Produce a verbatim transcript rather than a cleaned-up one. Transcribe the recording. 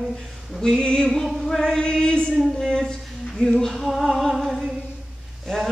We will praise and lift you high.